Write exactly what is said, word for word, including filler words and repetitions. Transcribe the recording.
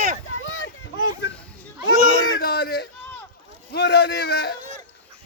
Vur bir daha Ali. Vur Ali be.